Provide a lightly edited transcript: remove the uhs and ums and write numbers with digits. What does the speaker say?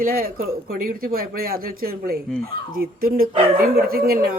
കൊടി പിടിച്ച് പോയപ്പോഴേ അത് വെച്ച് പോയപ്പോഴേ ജിത്തുണ്ട് കൊടിയും പിടിച്ച് ഇങ്ങനെ.